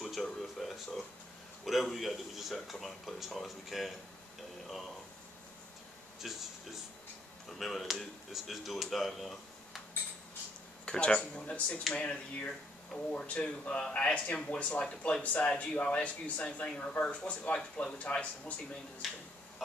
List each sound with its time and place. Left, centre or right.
0.0 s a sound: centre
1.6 s speech: centre
6.2 s speech: centre
7.4 s speech: centre
10.9 s speech: centre
12.9 s speech: centre
13.3 s speech: left
19.0 s speech: centre